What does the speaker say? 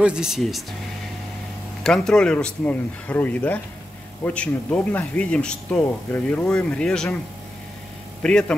Что здесь есть? Контроллер установлен Ruida. Очень удобно. Видим, что гравируем, режем. При этом